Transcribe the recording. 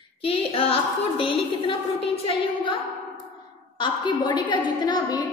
कि आपको डेली कितना प्रोटीन चाहिए होगा, आपकी बॉडी का जितना वेट।